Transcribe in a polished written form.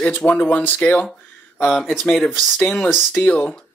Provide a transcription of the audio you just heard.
It's 1-to-1 scale. It's made of stainless steel.